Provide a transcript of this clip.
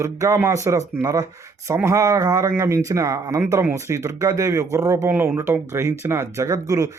దుర్గామాసుర నర సంహారంగా మించిన అనంతరము శ్రీ దుర్గాదేవి ఉగ్రరూపంలో ఉండటం గ్రహించిన జగద్గురు.